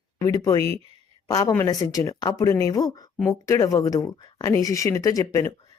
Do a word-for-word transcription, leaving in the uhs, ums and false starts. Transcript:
విడిపోయి పాపము నశించును. అప్పుడు నీవు ముక్తుడవగుదువు అని శిష్యునితో చెప్పెను.